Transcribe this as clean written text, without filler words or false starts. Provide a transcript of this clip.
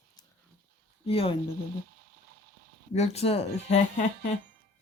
İyi oyundu dedi. Yoksa.